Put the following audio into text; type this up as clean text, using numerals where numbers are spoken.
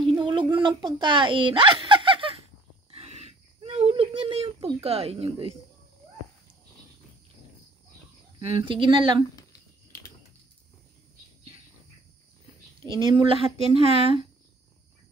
Hinulog mo ng pagkain. Nahulog niya na yung pagkain niya, guys. Sige na lang. Kainin mo lahat yan, ha.